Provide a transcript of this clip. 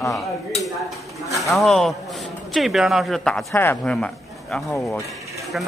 啊。然后这边呢是打菜，朋友们。然后我跟。